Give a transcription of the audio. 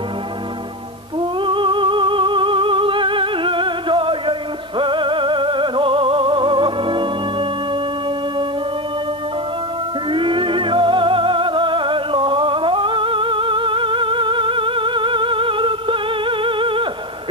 Tu delle gioie in seno, io della morte.